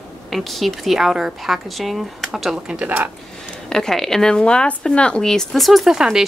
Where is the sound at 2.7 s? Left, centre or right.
Centre.